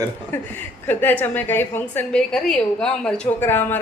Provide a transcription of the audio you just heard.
કદાચ અમે કાંઈ ફંક્શન બે કરીએ એવું કા અમારા છોકરા અમારા.